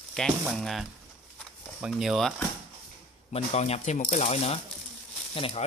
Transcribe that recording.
Cán bằng nhựa. Mình còn nhập thêm một cái loại nữa, cái này khỏi.